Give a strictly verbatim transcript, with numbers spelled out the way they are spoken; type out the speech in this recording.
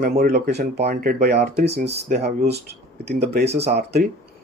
Memory location pointed by R three, since they have used within the braces R three.